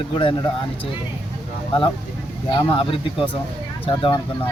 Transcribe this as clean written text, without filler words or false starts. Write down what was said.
కూడా ఎన్నడూ హాని చేయలేదు. అలా గ్రామ అభివృద్ధి కోసం చేద్దాం అనుకున్నాం.